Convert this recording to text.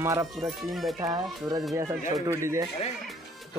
हमारा पूरा टीम बैठा है, सूरज भैया सब, छोटू डीजे।